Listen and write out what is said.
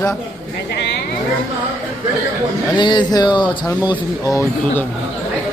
자. 안녕히 계세요. 잘 먹었습니다. 도담.